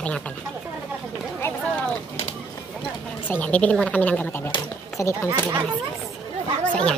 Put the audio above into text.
Nga pala. So ayan, bibili muna kami ng gamot, everyone. So dito kami sa Damascus. So ayan.